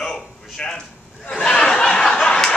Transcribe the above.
No, we shan't.